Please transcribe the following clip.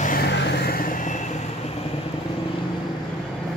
(no speech)